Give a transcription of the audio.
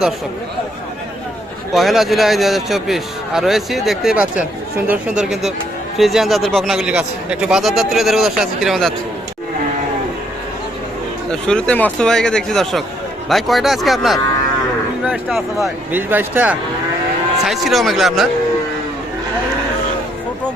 দর্শক, 1 জুলাই 2024 আর রয়েছি, দেখতেই পাচ্ছেন সুন্দর সুন্দর কিন্তু ফ্রিজিয়ান জাতের বকনাগুলির কাছে। একটু বাজার দর তুলে ধরবো দর্শক, আজকে কিরকম যাচ্ছে। তো শুরুতে মস্ত ভাইকে দেখছি দর্শক। ভাই, কয়টা আজকে আপনার? 20-22টা আছে ভাই। 20-22টা। সাইজ কিরকম এগুলো আপনার? ছোট।